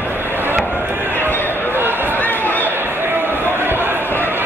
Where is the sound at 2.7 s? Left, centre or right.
Right.